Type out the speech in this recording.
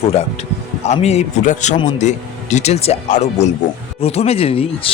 Product. আমি এই product সম্বন্ধে ডিটেলসে আরও বলবো। প্রথমে জেনে নিই।